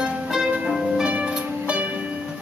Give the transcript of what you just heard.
(no speech)